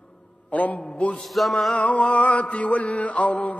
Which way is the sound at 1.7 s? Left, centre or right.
Left.